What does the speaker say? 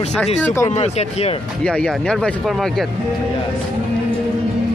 I still supermarket here. Yeah, nearby supermarket. Yeah.